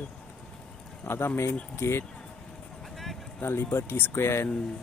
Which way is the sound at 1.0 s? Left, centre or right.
Left.